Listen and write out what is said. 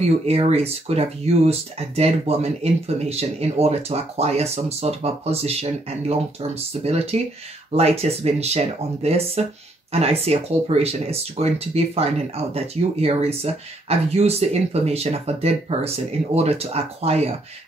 You Aries could have used a dead woman information in order to acquire some sort of a position and long-term stability. Light has been shed on this. And I see a corporation is going to be finding out that you Aries have used the information of a dead person in order to acquire.